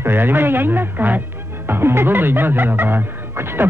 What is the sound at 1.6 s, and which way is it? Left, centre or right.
Music, right.